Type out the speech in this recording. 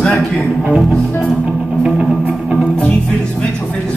Né, que infelizmente ou felizmente.